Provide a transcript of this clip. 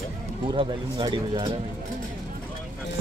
पूरा बैलून गाड़ी में जा रहा है।